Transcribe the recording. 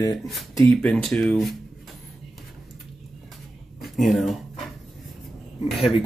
Deep into, you know, heavy.